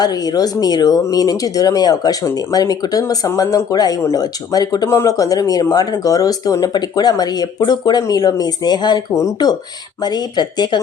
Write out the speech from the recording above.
ఈరోజు మీరు మీ నుంచి దూరమయ్యే అవకాశం ఉంది. మరి మీ కుటుంబ సంబంధం కూడా అయి ఉండవచ్చు. మరి కుటుంబంలో కొందరు మీరు మాటను గౌరవిస్తూ ఉన్నప్పటికీ కూడా మరి ఎప్పుడూ కూడా మీలో మీ స్నేహానికి ఉంటూ మరి ప్రత్యేకంగా.